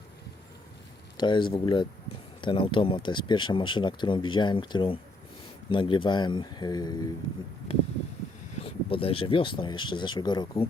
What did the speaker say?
To jest w ogóle ten automat, to jest pierwsza maszyna, którą widziałem, którą nagrywałem bodajże wiosną jeszcze zeszłego roku.